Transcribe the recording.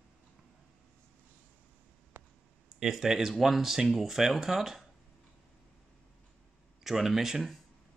If there is one single fail card during a mission,